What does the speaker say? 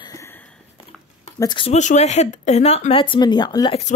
ما تكتبوش واحد هنا مع 8، لا، اكتبوا.